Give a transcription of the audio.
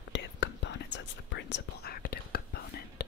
Active component, so it's the principal active component.